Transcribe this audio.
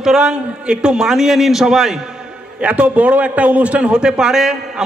সুতরাং একটু মানিয়ে নিন সবাই, এত বড় একটা অনুষ্ঠান হতে পারে।